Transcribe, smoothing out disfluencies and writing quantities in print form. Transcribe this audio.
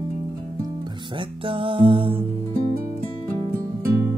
Perfetta.